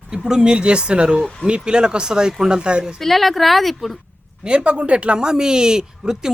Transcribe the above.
ఇప్పుడు మీరు చేస్తున్నారు, మీ పిల్లలకు వస్తుందా ఈ కుండలు తయారు చేసి? పిల్లలకు రాదు ఇప్పుడు. నేర్పకుంటే ఎట్లమ్మా మీ వృత్తి?